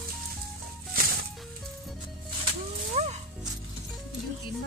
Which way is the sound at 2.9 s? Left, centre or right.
Centre.